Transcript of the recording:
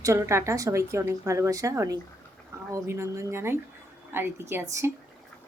চলো টাটা, সবাইকে অনেক ভালোবাসা, অনেক অভিনন্দন জানাই। আর এদিকে আছে।